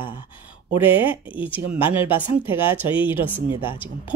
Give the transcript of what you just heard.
올해 이 지금 마늘밭 상태가 저희 이렇습니다. 지금.